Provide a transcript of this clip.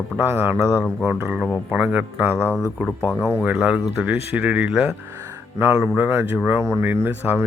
அப்படின்னா அங்கே அன்னதானம் கவுண்டரில் நம்ம பணம் கட்டினா தான் வந்து கொடுப்பாங்க. உங்கள் எல்லாருக்கும் தெரியும், ஷீரடியில் 4 மணி நேரம் 5 மணி நேரம் நம்ம நின்று சாமி.